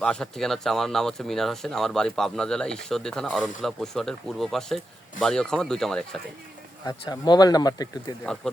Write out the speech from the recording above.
আসার ঠিকানা হচ্ছে, আমার নাম হচ্ছে মিনার হোসেন, আমার বাড়ি পাবনা জেলা, ঈশ্বরদী থানা, অরণখোলা পশুহাটের পূর্ব পাশে। বাড়ি ও খামার দুইটা আমার একসাথে। আচ্ছা, মোবাইল নাম্বারটা একটু দিয়ে দেন। আর ফোন।